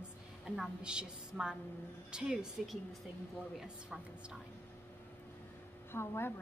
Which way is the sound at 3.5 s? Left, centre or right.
Centre.